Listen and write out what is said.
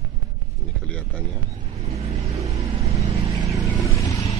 Ini kelihatannya.